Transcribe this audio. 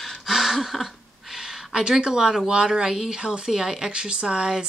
I drink a lot of water, I eat healthy, I exercise.